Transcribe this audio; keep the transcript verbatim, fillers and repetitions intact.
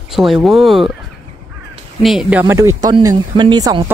สวยเวอร์ นี่เดี๋ยวมาดูอีกต้นหนึ่งมันมีสอง